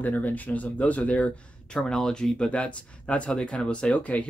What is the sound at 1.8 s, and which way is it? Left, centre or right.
Speech, centre.